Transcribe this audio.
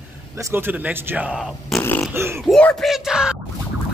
Let's go to the next job. War pig time!